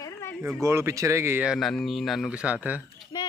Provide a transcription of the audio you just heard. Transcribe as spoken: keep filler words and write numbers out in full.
गोलू पीछे रह गई है नानी नानू के साथ।